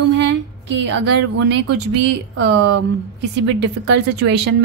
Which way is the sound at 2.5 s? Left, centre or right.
Right.